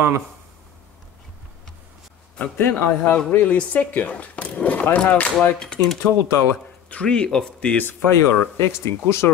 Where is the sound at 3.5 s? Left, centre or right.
Left.